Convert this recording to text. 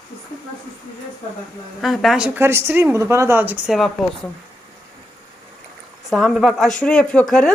Fıstıkla süsleyeceğiz tabakları. Heh, ben şimdi karıştırayım bunu. Bana da azıcık sevap olsun. Sami bak aşure yapıyor karın.